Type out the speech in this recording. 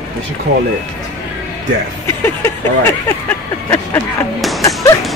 They should call it death. All right.